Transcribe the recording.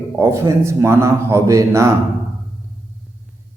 Offence মানা হবে না।